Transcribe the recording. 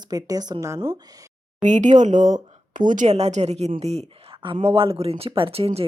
పెట్టేస్తున్నాను. వీడియోలో పూజ ఎలా జరిగింది, అమ్మ వాళ్ళ గురించి పరిచయం.